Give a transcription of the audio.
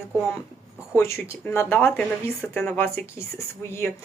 Яку вам хочуть надати, навісити на вас якісь свої.